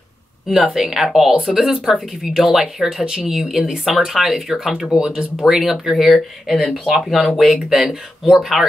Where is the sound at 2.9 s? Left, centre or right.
Centre.